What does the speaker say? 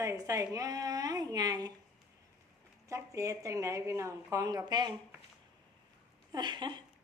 ใช้ง่ายง่าย จักสิเฮ็ดจั่งใดพี่น้อง ของก็แพง